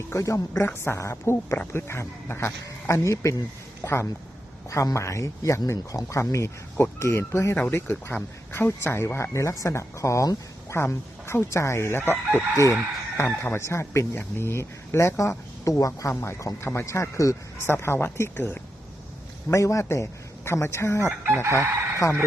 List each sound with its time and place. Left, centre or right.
0.1 s speech: left
13.1 s speech: left
19.5 s speech: left
21.2 s chicken: right